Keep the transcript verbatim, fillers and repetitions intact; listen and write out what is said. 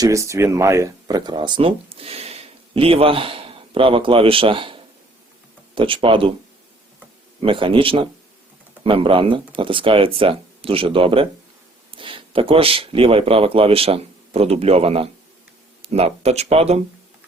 Він має прекрасну. Ліва, права клавіша тачпаду механічна, мембранна, натискається дуже добре. Також ліва і права клавіша продубльована над тачпадом.